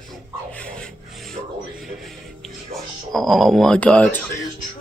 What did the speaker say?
Oh my god.